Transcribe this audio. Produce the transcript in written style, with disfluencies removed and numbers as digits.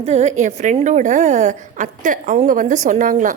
என் ஃப்ரெண்டோட அத்தை அவங்க வந்து சொன்னாங்களாம்.